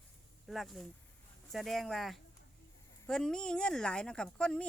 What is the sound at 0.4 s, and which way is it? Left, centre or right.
A woman's voice, centre.